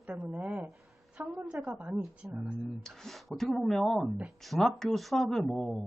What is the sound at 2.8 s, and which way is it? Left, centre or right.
Speech, centre.